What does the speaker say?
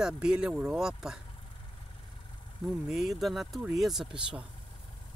Abelha Europa, no meio da natureza, pessoal.